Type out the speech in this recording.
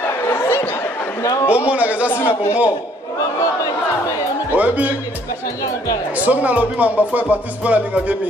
Bomonaka eza sina bomort. Oyebi, soki nalobi mamba frère Patrice mpo nalingaki mingi.